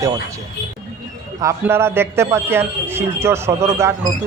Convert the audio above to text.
হচ্ছে। আপনারা দেখতে পাচ্ছেন শিলচর সদরঘাট নতুন।